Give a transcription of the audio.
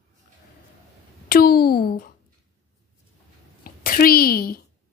2, 3.